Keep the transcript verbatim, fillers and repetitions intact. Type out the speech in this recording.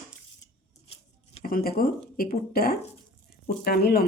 এখন দেখো, এই পুরটা পুরটা আমি লম্বা।